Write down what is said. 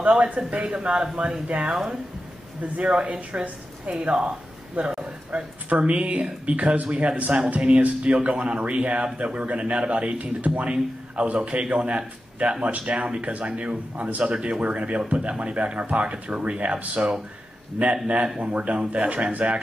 Although it's a big amount of money down, the zero interest paid off, literally, right? For me, because we had the simultaneous deal going on a rehab that we were going to net about 18 to 20, I was okay going that much down because I knew on this other deal we were going to be able to put that money back in our pocket through a rehab. So net, net, when we're done with that transaction.